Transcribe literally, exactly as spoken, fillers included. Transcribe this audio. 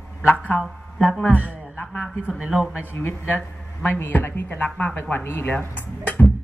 รักเขา รักมากเลยอะ รักมากที่สุดในโลกในชีวิตและไม่มีอะไรที่จะรักมากไปกว่านี้อีกแล้ว